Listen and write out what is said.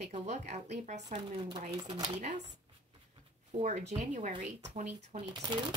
Take a look at Libra, Sun, Moon, Rising, Venus for January 2022.